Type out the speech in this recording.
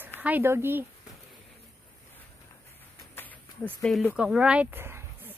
Hi, doggy. Does they look alright?